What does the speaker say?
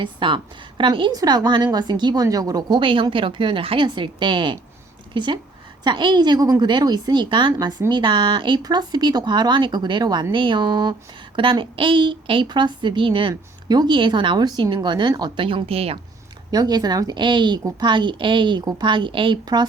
했어. 그럼 인수라고 하는 것은 기본적으로 곱의 형태로 표현을 하였을 때, 그지? 자, a제곱은 그대로 있으니까 맞습니다. a 플러스 b도 괄호 안에 거 그대로 왔네요. 그 다음에 a, a 플러스 b는 여기에서 나올 수 있는 거는 어떤 형태예요? 여기에서 나올 수 있는 a 곱하기 a 곱하기 a 플러스.